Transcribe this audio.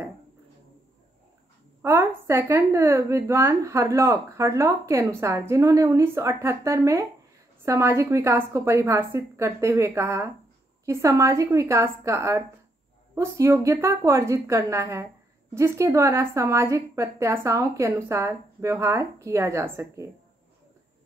और सेकंड विद्वान हरलॉक के अनुसार, जिन्होंने 1978 में सामाजिक विकास को परिभाषित करते हुए कहा कि सामाजिक विकास का अर्थ उस योग्यता को अर्जित करना है जिसके द्वारा सामाजिक प्रत्याशाओं के अनुसार व्यवहार किया जा सके।